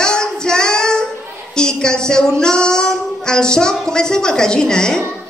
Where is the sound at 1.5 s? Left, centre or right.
Centre.